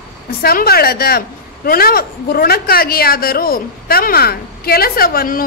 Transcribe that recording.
ಸಂಬಳದ ಋಣಕ್ಕಾಗಿಯಾದರೂ ತಮ್ಮ ಕೆಲಸವನ್ನು.